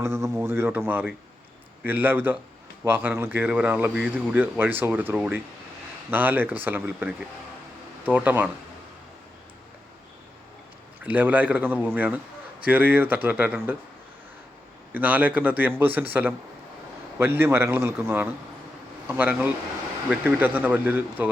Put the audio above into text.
നിന്ന് 3 കിലോമീറ്റർ മാറി എല്ലാവിധ വാഹനങ്ങളും കയറി വരാനുള്ള വീതി കൂടിയ വഴി സൗകര്യത്തോടുകൂടി 4 ഏക്കർ സ്ഥലം വിൽപ്പനയ്ക്ക്. തോട്ടമാണ്, ലെവലായി കിടക്കുന്ന ഭൂമിയാണ്. ചെറിയ തട്ടുതട്ടായിട്ടുണ്ട്. ഈ 4 ഏക്കറിന്റെ അകത്ത് 80 സെൻറ്റ് സ്ഥലം വലിയ മരങ്ങൾ നിൽക്കുന്നതാണ്. ആ മരങ്ങൾ വെട്ടിവിറ്റാൽ തന്നെ വലിയൊരു തുക.